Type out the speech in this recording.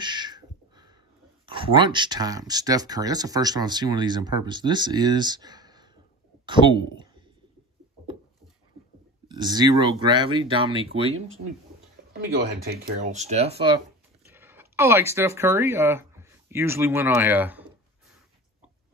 Crunch Time, Steph Curry. That's the first time I've seen one of these in purpose. This is cool. Zero Gravity, Dominique Williams. Let me go ahead and take care of old Steph. I like Steph Curry. Usually when I